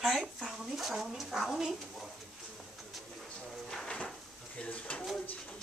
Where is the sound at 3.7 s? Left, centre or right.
Centre.